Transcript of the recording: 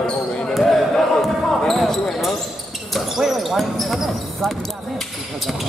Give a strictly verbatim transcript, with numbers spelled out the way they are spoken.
The whole game, they let you in, huh? Wait, wait, why didn't you come in? You got, you got me. Because I